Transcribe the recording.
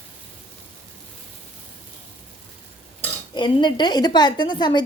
എന്നിട്ട് ഇത് പരത്തുന്ന സമയത്ത്